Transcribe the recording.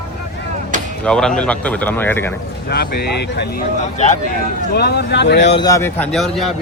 गावरान बैल मागतो मित्रांनो या ठिकाणी. जाब आहे खाली, जाब आहे, डोळ्यावर जाब आहे, खांद्यावर जाब.